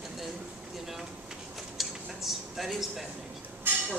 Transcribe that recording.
And then, you know, that is bad news. For